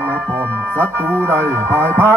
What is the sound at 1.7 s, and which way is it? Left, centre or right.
Music, right.